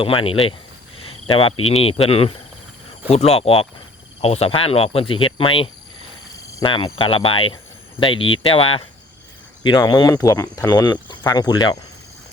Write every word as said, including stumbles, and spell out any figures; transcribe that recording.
ลงมานี่เลย แต่ว่าปีนี้เพิ่น ขุดลอกออก เอาสะพานออกเพิ่นสิเฮ็ดไหม น้ำกระบายได้ดี แต่ว่า พี่น้องเมืองมันท่วมถนนฟังพุ่นแล้ว